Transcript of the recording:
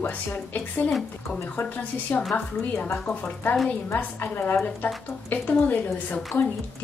Excelente, con mejor transición, más fluida, más confortable y más agradable al tacto. Este modelo de Saucony